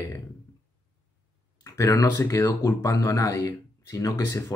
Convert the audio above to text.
Pero no se quedó culpando a nadie, sino que se